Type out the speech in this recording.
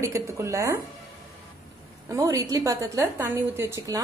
அடிக்கிறதுக்குள்ள நம்ம ஒரு இட்லி பாத்திரத்துல தண்ணி ஊற்றி வச்சுக்கலாம்.